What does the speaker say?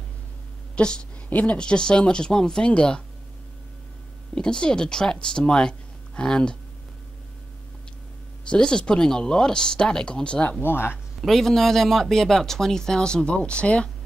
Just, even if it's just so much as one finger, you can see it attracts to my hand. So this is putting a lot of static onto that wire. But even though there might be about 20,000 volts here,